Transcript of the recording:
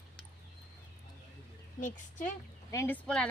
Next 2 spoon.